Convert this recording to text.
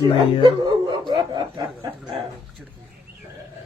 नाही आहे.